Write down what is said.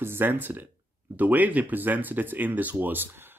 Presented it. The way they presented it in this was,